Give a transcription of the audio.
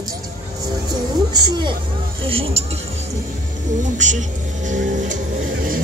Лучше жить лучше.